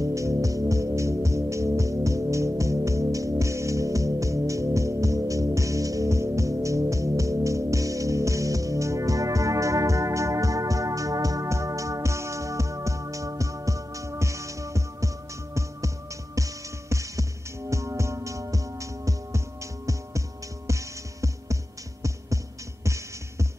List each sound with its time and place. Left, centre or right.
0.0 s music: right
16.4 s music: right